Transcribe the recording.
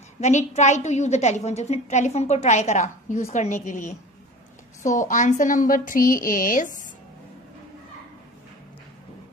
When he try to use the telephone, जब उसने telephone को ट्राई करा यूज करने के लिए। So answer number 3 is.